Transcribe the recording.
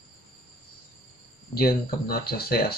យើងកំណត់សរសេរ។